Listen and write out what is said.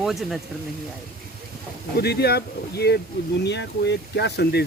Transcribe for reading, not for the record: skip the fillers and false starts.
बोझ नजर नहीं आएगी। तो दीदी, आप ये दुनिया को एक क्या संदेश?